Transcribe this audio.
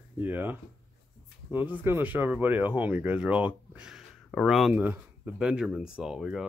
Yeah. Well, I'm just gonna show everybody at home. You guys are all around the Benjerman salt. We got